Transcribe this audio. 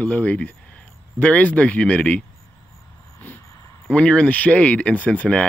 Low 80s. There is no humidity. When you're in the shade in Cincinnati,